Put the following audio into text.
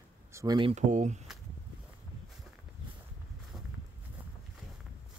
Swimming pool.